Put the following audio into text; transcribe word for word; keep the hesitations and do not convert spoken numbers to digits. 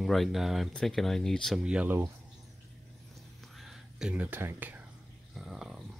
Right now, I'm thinking I need some yellow in the tank. Um,